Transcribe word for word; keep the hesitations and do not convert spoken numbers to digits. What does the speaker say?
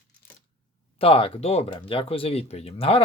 Так, добре, дякую за відповіді. Гаразд.